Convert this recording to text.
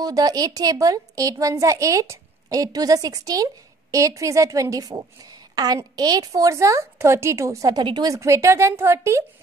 The 8 table, 8 ones are 8, 8 twos are 16, 8 threes are 24, and 8 fours are 32. So 32 is greater than 30.